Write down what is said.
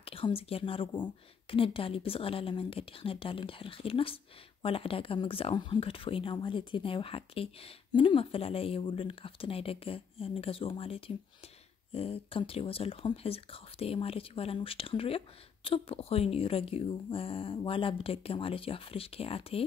ከምዚ ጌርና ርግኦ ክነዳሊ ብዝቐለለ መንገዲ ክነዳሊ እንድሕር ክኢልናስ ዋላ ዕዳጋ ምግዛእ እውን ክንገድፎ ኢና ማለት እዩ። ናይ ብሓቂ ምንም ኣፈላላይ የብሉን ካብቲ ናይ ደገ ንገዝኦ ማለት እዩ። ከም ትሪእዎ ዘለኹም ሕዚ ክኸፍቶ እየ ማለት እዩ። ዋላ ንውሽጢ ክንሪኦ ፅቡቅ ኮይኑ እዩ ረጊኡ፣ ዋላ ብደገ ማለት እዩ ኣብ ፍሪጅ ከይኣተየ።